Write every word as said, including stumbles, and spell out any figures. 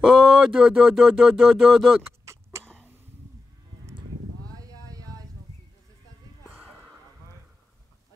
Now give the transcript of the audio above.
Oh, do, do, do, do, do, do, do. Ai, ai, ai, João Filho, você está.